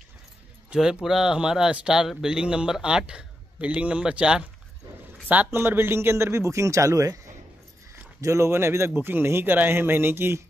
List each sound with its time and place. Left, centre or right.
0.7 s speech: centre
5.5 s speech: right
8.2 s a man's voice: right